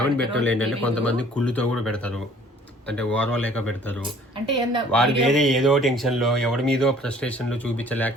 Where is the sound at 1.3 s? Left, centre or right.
Right.